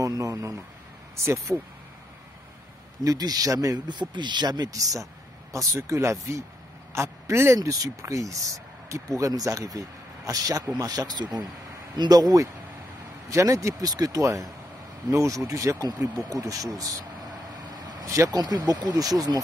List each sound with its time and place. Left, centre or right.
0.0 s speech: right
3.0 s speech: right
3.8 s speech: right
13.3 s speech: right
18.0 s speech: right
18.4 s speech: right